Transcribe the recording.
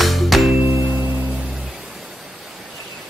(no speech)